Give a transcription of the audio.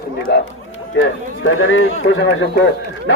예, 대단히 고생하셨고.